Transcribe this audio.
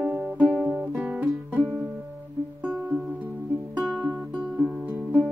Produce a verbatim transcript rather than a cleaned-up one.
(no speech)